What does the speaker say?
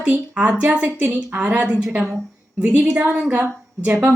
ఆద్యాశక్తిని ఆరాధించటము, విధి విధానంగా జపము.